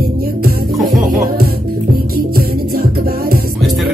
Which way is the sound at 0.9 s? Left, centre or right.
Right.